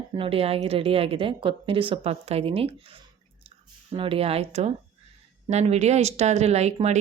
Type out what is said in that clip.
ನೋಡಿ, ಆಗಿ ರೆಡಿಯಾಗಿದೆ. ಕೊತ್ತಂಬರಿ ಸೊಪ್ಪು ಹಾಕ್ತಾಯಿದ್ದೀನಿ. ನೋಡಿ, ಆಯಿತು. ನನ್ನ ವಿಡಿಯೋ ಇಷ್ಟ ಆದರೆ ಲೈಕ್ ಮಾಡಿ.